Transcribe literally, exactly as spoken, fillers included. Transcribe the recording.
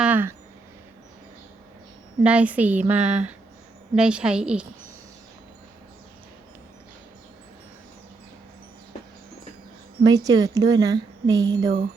ได้สีมา ได้ใช้อีก ไม่จืดด้วยนะ นี่ดู